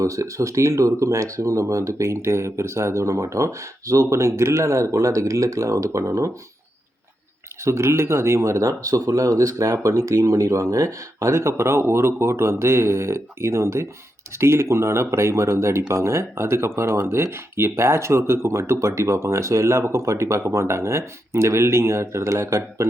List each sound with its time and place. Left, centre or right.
0.0 s speech: right
7.6 s speech: right